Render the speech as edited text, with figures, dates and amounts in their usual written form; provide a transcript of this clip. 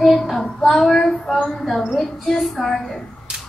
A flower from the witch's garden.